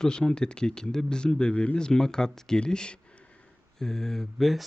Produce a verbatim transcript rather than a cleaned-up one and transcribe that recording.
Ultrason tetkikinde bizim bebeğimiz makat geliş e, ve.